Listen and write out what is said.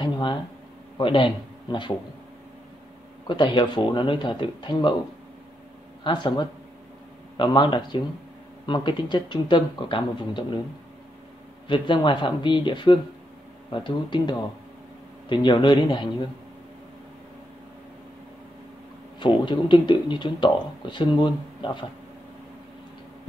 Thanh Hóa gọi đền là phủ. Có thể hiểu phủ là nơi thờ tự Thánh Mẫu khá sầm uất và mang đặc trưng, mang cái tính chất trung tâm của cả một vùng rộng lớn, vượt ra ngoài phạm vi địa phương và thu hút tín đồ từ nhiều nơi đến để hành hương. Phủ thì cũng tương tự như chốn tổ của sơn môn đạo Phật.